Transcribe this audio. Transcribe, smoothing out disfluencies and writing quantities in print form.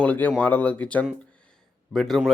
உங்களுக்கு modeller kitchen, பெட்ரூமில்.